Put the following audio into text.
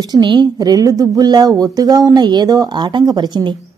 దృష్టిని రెల్లు దుబ్బుల్లా ఒత్తుగా ఉన్న ఏదో ఆటంకపరిచింది.